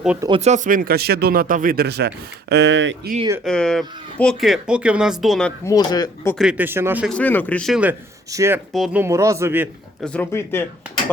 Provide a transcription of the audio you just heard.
От оця свинка ще доната видерже. І поки в нас донат може покрити ще наших свинок, рішили ще по одному разові зробити.